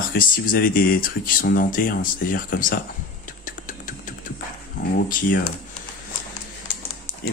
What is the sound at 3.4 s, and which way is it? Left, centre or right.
Beatboxing, left.